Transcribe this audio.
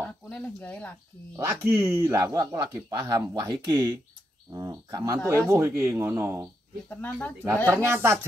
Akune leh gawe lagi. Lagi lah aku lagi paham, wah iki. Gak mantu ewuh iki ngono. Ya tenan ta. Lah ternyata.